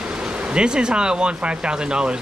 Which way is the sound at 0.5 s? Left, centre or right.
Right.